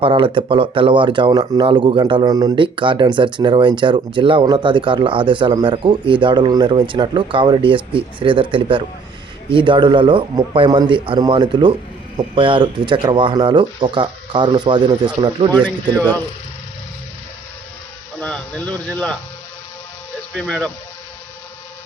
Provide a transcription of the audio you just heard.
పరాల తిప్పలో తెల్లవారుజామున 4 గంటల నుండి కార్డన్ సెర్చ్ నిర్వహించారు. జిల్లా ఉన్నతాధికారుల ఆదేశాల మేరకు ఈ దాడులను నిర్వహించినట్లు కావలి డీఎస్పీ శ్రీధర్ తెలిపారు. ఈ దాడులలో 30 మంది అనుమానితులు, 36 ద్విచక్ర వాహనాలు, ఒక కారును స్వాధీనం చేసుకున్నట్లు డీఎస్పీ తెలిపారు. మన నెల్లూరు జిల్లా ఎస్పీ మేడం.